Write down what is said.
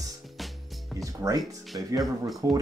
Is great, but if you ever record